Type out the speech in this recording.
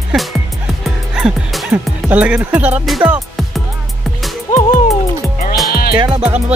Talaga na sarap dito. Woohoo! Alright. Kaya lang baka.